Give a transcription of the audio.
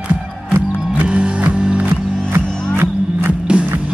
(no speech)